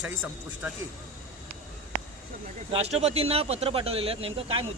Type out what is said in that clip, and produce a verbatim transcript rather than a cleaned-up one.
संपुष्टात येईल. राष्ट्रपतींना पत्र पाठवलेले आहेत, नेमकं काय मुद्दा?